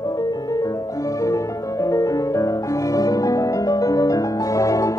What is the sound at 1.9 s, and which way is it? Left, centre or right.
Music, left.